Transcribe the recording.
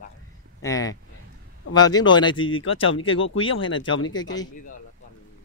À. Vào những đồi này thì có trồng những cây gỗ quý không hay là trồng những cây Bây giờ là toàn.